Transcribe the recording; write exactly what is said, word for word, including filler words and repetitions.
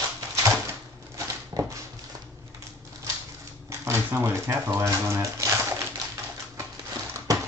Find some way to capitalize on that.